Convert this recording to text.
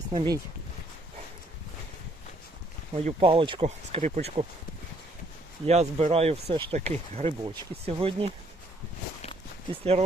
На мою паличку, скрипочку. Я збираю все ж таки грибочки сьогодні. Після